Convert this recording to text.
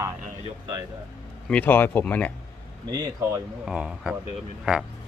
ยกใส่ได้ มีท่อให้ผมมาเนี่ย นี่ทออยู่นู่น อ๋อครับ ทอเดิมอยู่นู่น ครับ